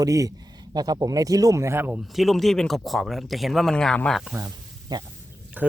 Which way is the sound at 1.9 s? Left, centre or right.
Centre.